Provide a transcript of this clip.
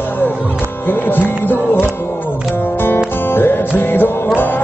Che ti dovrò, che ti dovrò.